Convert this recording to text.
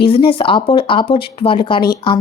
Business opposite వాళ్ళు కానీ.